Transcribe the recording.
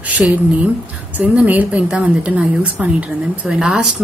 Shade name. So இந்த nail paint தான் வந்துட்டு நான் யூஸ் பண்ணிட்டு இருந்தேன். So last